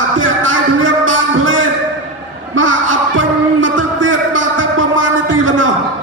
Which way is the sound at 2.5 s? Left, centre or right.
Right.